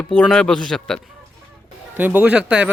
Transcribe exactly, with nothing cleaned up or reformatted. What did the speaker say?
पूर्ण वेळ बसू शकतात. तुम्ही बघू शकता हे.